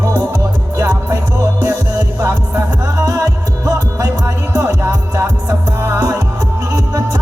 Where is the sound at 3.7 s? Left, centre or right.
Right.